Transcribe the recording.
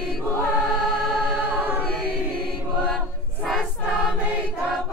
Līgo, sestā meita.